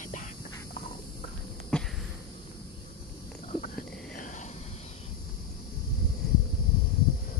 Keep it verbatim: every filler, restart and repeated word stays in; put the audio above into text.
My back. Oh, God. Oh, God.